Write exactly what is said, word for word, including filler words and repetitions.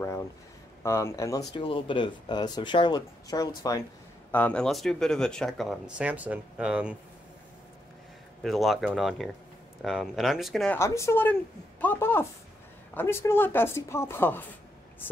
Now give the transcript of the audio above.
Around. Um, and let's do a little bit of, uh, so Charlotte, Charlotte's fine. Um, and let's do a bit of a check on Samson. Um, there's a lot going on here. Um, and I'm just gonna, I'm just gonna let him pop off. I'm just gonna let Bestie pop off.